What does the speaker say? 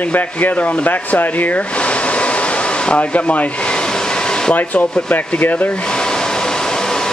Back together on the back side here. I got my lights all put back together.